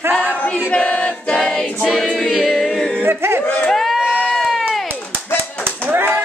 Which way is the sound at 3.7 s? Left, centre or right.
Centre.